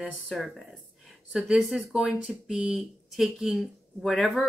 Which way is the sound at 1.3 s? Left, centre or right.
Centre.